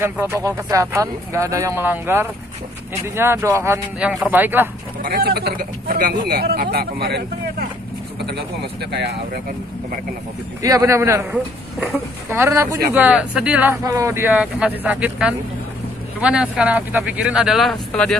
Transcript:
Protokol kesehatan, nggak ada yang melanggar. Intinya doakan yang terbaik lah. Kemarin sempat terganggu nggak Atta kemarin? Sempat terganggu maksudnya kayak Aurel kan kemarin kena COVID juga. Iya benar-benar. Kemarin aku juga sedih lah kalau dia masih sakit kan. Cuman yang sekarang kita pikirin adalah setelah dia